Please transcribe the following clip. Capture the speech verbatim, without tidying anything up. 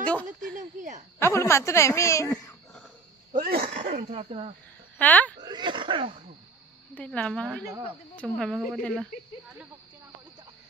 Apa lu matu deh mi? Ha? Di lama. Cuma mau dila.